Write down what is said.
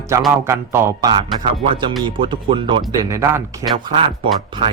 จะเล่ากันต่อปากนะครับ ว่าจะมีพุทธคุณโดดเด่นในด้านแคล้วคลาดปลอดภัย